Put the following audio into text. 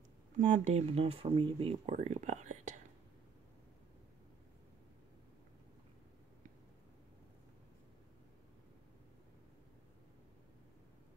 Not damp enough for me to be worried about it.